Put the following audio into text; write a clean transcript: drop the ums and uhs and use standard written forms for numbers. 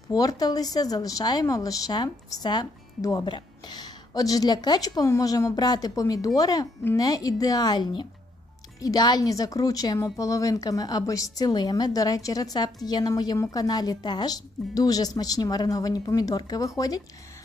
Портилися, залишаємо лише все добре. Отже, для кетчупу ми можемо брати помідори не ідеальні. Ідеальні закручуємо половинками або ж цілими. До речі, рецепт є на моєму каналі теж. Дуже смачні мариновані помідорки виходять.